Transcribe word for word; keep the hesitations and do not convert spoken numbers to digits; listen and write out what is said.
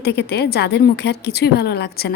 খেতে খেতে যাদের মুখে আর কিছুই ভালো লাগছে না।